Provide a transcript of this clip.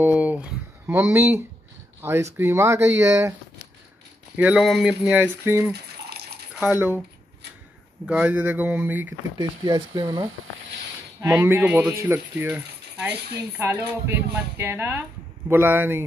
तो mummy ice cream आ गई है, ये लो मम्मी अपनी आइसक्रीम खा लो। गाइस ये देखो मम्मी की कितनी tasty ice cream है ना, मम्मी को बहुत अच्छी लगती है। आइसक्रीम खा लो फिर मत कहना बुलाया नहीं।